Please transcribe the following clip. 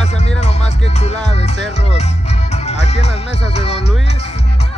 Miren nomás qué chulada de cerros. Aquí en las mesas de Don Luis.